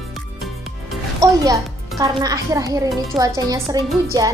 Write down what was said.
Oh iya, karena akhir-akhir ini cuacanya sering hujan,